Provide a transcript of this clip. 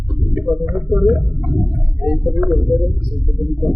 Cuando se corre, el